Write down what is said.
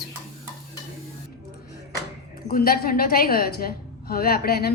ગુંદર ઠંડો થઈ ગયો છે. હવે આપણે એને